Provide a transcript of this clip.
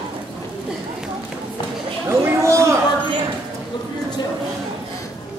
Know where you are. Look for your tail.